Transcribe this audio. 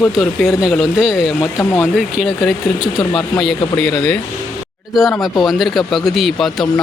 21 பேருந்துகள் வந்து மொத்தமாக வந்து கீழக்கரை திருச்செந்தூர் மார்க்கமாக இயக்கப்படுகிறது. அடுத்ததாக நம்ம இப்போ வந்திருக்க பகுதி பார்த்தோம்னா.